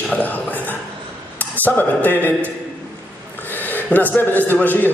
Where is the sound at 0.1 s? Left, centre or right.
Left.